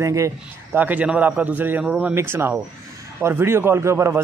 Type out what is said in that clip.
देंगे ताकि जानवर आपका दूसरे जानवरों में मिक्स ना हो। और वीडियो कॉल के ऊपर।